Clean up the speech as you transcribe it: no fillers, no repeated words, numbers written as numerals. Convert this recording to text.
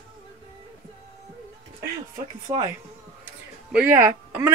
Ah, fucking fly. But yeah, I'm gonna.